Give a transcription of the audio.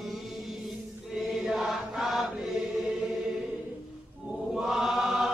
Et accablé.